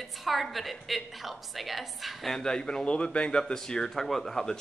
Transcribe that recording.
It's hard, but it helps, I guess. And you've been a little bit banged up this year. Talk about how the